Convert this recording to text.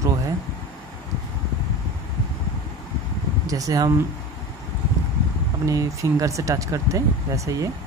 Pro है। जैसे हम अपनी फिंगर से टच करते हैं वैसे ये।